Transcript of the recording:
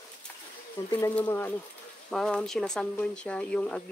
Yan, tingnan nyo mga ano, mga kamshi na sunburn siya, yung.